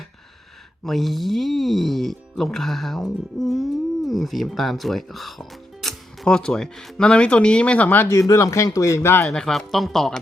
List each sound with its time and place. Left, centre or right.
0.9 s speech: centre
8.0 s speech: left
9.3 s speech: centre